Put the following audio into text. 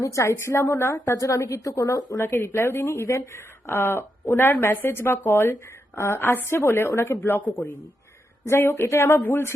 আমি চাইছিলামও না, তার জন্য আমি কিন্তু কোনো ওনাকে রিপ্লাইও দিইনি। ইভেন ওনার মেসেজ বা কল আসছে বলে ওনাকে ব্লকও করিনি। যাই হোক, এটাই আমার ভুল ছিল।